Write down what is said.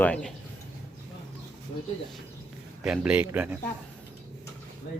ด้วย เปลี่ยนเบรกด้วยเนี่ย